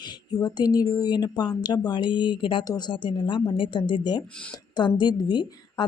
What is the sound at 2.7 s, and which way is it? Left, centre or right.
A woman's voice, left.